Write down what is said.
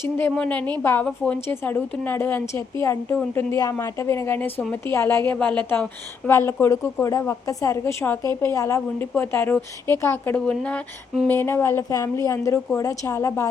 వచ్చిందేమోనని బావ ఫోన్ చేసి అడుగుతున్నాడు అని చెప్పి అంటూ ఉంటుంది. ఆ మాట వినగానే సుమతి అలాగే వాళ్ళ కొడుకు కూడా ఒక్కసారిగా షాక్ అయిపోయి అలా ఉండిపోతారు. ఇక అక్కడ ఉన్న మీనా వాళ్ళ ఫ్యామిలీ అందరూ కూడా చాలా బాధ.